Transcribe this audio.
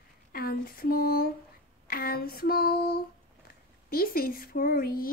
And small and small. This is furry.